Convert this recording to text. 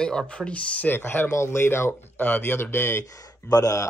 They are pretty sick. I had them all laid out the other day, but